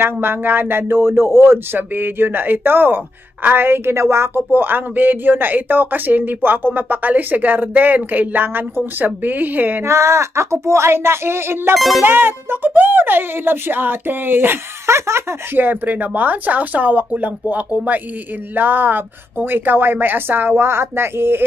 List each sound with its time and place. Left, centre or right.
0.0 s speech: right
4.5 s speech: right
9.8 s speech: right
11.7 s speech: centre
12.0 s speech: right
14.9 s speech: right